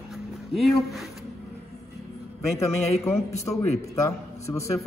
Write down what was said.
E vem também aí com pistol grip, tá? Se você for